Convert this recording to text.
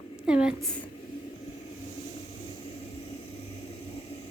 Evet.